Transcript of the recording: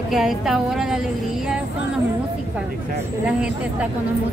Que a esta hora la alegría son las músicas. Exacto. La gente está con la música.